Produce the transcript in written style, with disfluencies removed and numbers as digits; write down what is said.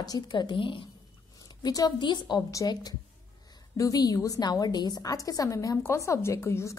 बातचीत करते हैं। Which of these object do we use nowadays? आज के समय में हम कौन सा ऑब्जेक्ट को यूज